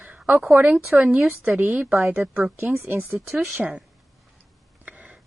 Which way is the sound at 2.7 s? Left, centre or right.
Right.